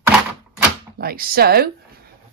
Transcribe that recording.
like so.